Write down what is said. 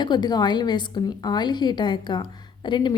కొద్దిగా ఆయిల్ వేసుకుని oil heat అయ్యాక 2